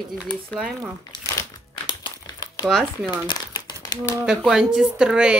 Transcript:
Здесь слайма. Класс, Милан. Такой антистресс.